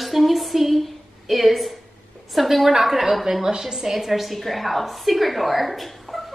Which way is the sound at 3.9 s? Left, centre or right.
Centre.